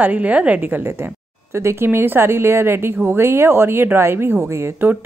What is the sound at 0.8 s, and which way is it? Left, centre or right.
A woman's voice, right.